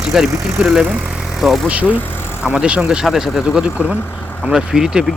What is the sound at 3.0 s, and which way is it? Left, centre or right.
Speech, centre.